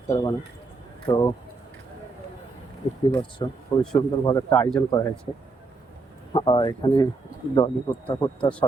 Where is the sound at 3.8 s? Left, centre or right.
Centre.